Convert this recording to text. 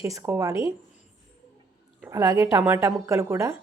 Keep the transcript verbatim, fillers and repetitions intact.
చేసుకోవాలి. అలాగే టమాటా ముక్కలు కూడా.